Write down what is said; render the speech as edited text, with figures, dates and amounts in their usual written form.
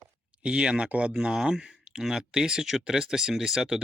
Є накладна на 1371.